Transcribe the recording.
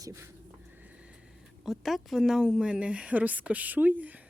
Отак вона у мене розкошує.